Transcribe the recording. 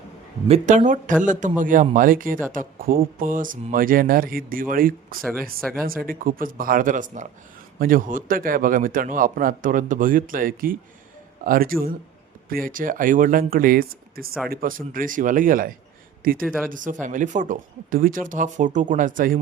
मित्रांनो, ठरलं तर मग या मालिकेत आता खूपच मजा येणार. ही दिवाळी सगळ्यांसाठी खूपच बहारदार असणार. म्हणजे होतं काय बघा मित्रांनो, आपण आत्तापर्यंत बघितलं आहे की अर्जुन प्रियाच्या आईवडिलांकडेच ते साडीपासून ड्रेस शिवायला गेला आहे. तिथे त्याला दिसतो फॅमिली फोटो. तो विचारतो, हा फोटो कोणाचा? ही.